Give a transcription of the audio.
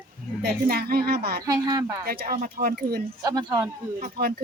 แต่พี่นางให้5 บาท ให้5 บาท เดี๋ยวจะเอามาทอนคืน ก็มาทอนคืน เอาทอน